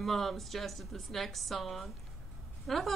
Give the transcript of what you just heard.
Mom suggested this next song, and I thought